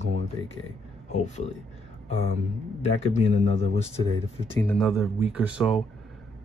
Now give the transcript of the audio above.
Go on vacay, hopefully. That could be in another, what's today, the 15th, another week or so.